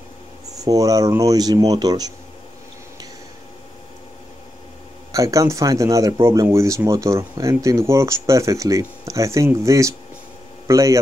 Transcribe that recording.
for our noisy motors. I can't find another problem with this motor and it works perfectly. I think this play